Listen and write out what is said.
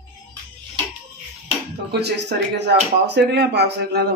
तो कुछ इस तरीके से आप पाव सेक लें। पाव सेकना तो।